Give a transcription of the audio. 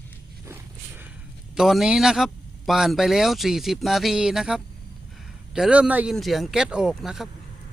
ตอนนี้นะครับผ่านไปแล้ว 40 นาทีนะครับ จะเริ่มได้ยินเสียงแก๊สออกนะครับ